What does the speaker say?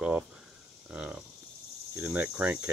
Off. Get in that crank.